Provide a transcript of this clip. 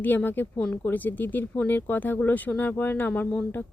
দিদি আমাকে ফোন করেছে। দিদির ফোনের কথাগুলো শোনার পরে না আমার মনটা।